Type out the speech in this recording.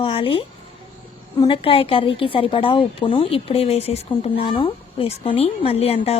మునక్కాయ కర్రీకి సరిపడా ఉప్పును ఇప్పుడే వేసేసుకుంటున్నాను. వేసుకొని మళ్ళీ అంతా.